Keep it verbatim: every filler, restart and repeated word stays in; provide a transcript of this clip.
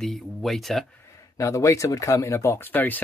The waiter. Now the waiter would come in a box very similar.